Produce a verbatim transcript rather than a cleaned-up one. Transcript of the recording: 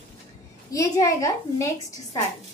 ये जाएगा नेक्स्ट साड़ी।